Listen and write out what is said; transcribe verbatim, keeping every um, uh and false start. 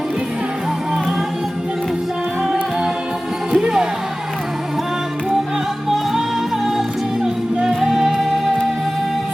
자꾸만 멀어지는데.